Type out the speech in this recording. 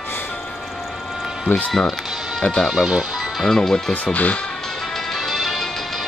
At least not at that level. I don't know what this will be.